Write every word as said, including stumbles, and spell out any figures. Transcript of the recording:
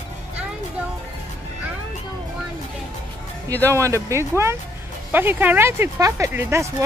I don't, I don't want big. You don't want the big one? But he can write it perfectly. That's what.